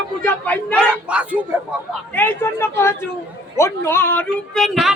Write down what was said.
পূজা পাই না। পাশু পাও না। এই জন্য কহেছু ও নরূপে না।